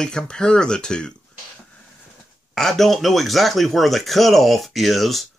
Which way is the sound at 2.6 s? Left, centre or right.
Centre.